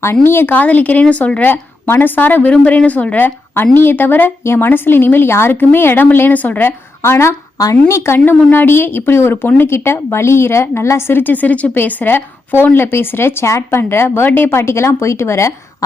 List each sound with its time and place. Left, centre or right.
0.0 s a woman's voice: left
7.0 s speech: left
7.6 s speech: left
8.2 s a woman's voice: left
11.2 s a woman's voice: left